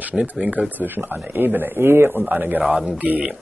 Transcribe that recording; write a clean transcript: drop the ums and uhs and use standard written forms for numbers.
Schnittwinkel zwischen einer Ebene E und einer Geraden G.